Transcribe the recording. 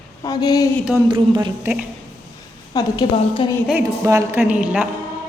ಹಾಗೆ ಇದೊಂದು ರೂಮ್ ಬರುತ್ತೆ. ಅದಕ್ಕೆ ಬಾಲ್ಕನಿ ಇದೆ, ಇದಕ್ಕೆ ಬಾಲ್ಕನಿ ಇಲ್ಲ.